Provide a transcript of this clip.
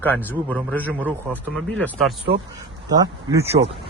З вибором режиму руху автомобіля, старт-стоп та лючок.